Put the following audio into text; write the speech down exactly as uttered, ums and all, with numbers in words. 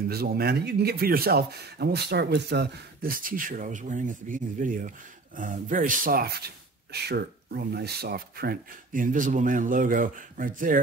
Invisible Man that you can get for yourself. And we'll start with uh, this t-shirt I was wearing at the beginning of the video. Uh, very soft shirt, real nice soft print. The Invisible Man logo right there.